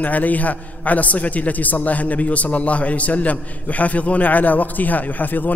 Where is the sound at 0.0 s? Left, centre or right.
Left.